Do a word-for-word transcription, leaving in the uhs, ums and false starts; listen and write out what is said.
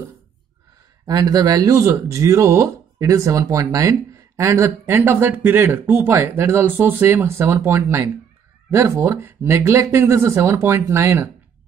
And the values zero, it is seven point nine, and the end of that period two pi, that is also same seven point nine. Therefore, neglecting this seven point nine.